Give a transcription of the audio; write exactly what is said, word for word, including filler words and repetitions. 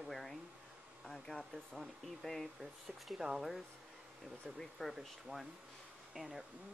Wearing. I got this on eBay for sixty dollars. It was a refurbished one, and it